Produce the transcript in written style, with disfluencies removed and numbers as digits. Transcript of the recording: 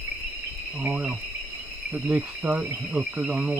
Ja, ja. Det blixtrar uppe bland.